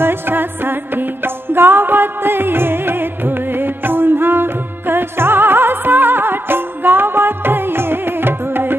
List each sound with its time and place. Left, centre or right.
0.0 s music: right